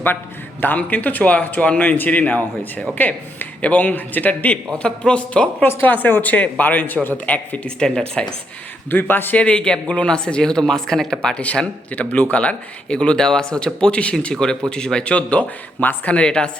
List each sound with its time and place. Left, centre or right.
0.6 s a man's voice: left
5.6 s a man's voice: left; by 8.3 s centre
8.9 s a man's voice: left
9.3 s a man's voice: centre